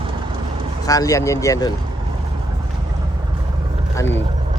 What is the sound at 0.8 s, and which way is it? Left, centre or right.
Speech, centre.